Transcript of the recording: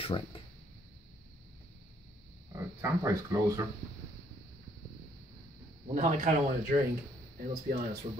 Drink. Tampa is closer. Well, now I kind of want to drink, and let's be honest, we're